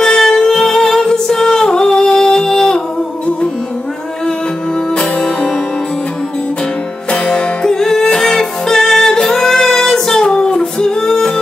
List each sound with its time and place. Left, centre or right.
0.0 s music: centre
4.9 s music: centre
7.1 s music: centre